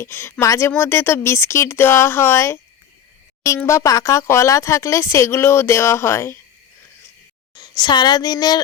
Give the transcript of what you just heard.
মাঝে মধ্যে তো বিস্কিট দেওয়া হয়, কিংবা পাকা কলা থাকলে সেগুলোও দেওয়া হয়। সারাদিনের।